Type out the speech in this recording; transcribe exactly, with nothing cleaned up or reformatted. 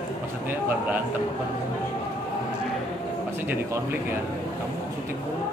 Maksudnya bukan berantem, apa namanya? Pasti jadi konflik ya. Kamu syuting mulu.